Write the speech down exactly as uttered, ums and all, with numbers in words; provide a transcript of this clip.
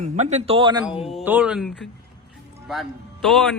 มันเป็นโตอันนั้นโตอัน บ้าน โตอัน